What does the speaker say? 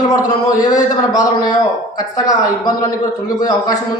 పడుతున్నామో, ఏవైతే మన బాధలు ఉన్నాయో ఖచ్చితంగా ఆ ఇబ్బందులన్నీ కూడా తొలగిపోయే అవకాశం ఉంది.